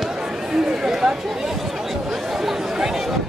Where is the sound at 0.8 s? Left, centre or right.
Centre.